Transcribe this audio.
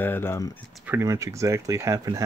That it's pretty much exactly half and half.